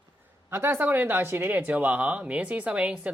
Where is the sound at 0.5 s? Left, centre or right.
Right.